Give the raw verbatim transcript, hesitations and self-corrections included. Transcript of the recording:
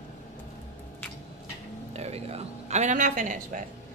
There we go. I mean, I'm not finished, but.